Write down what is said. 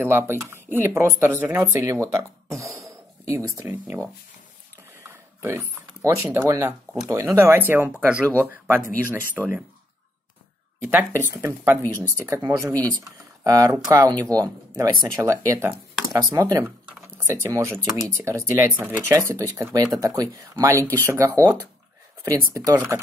Лапой. Или просто развернется, или вот так. И выстрелит в него. То есть очень довольно крутой. Ну, давайте я вам покажу его подвижность, что ли. Итак, приступим к подвижности. Как можем видеть, рука у него... Давайте сначала это рассмотрим. Кстати, можете видеть, разделяется на две части. То есть, как бы это такой маленький шагоход. В принципе, тоже как